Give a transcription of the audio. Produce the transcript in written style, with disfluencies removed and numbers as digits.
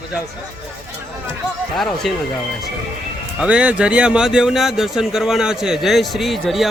સારો સીન જ આવે છે. હવે ઝરિયા મહાદેવના દર્શન કરવાના છે. જય શ્રી ઝરિયા.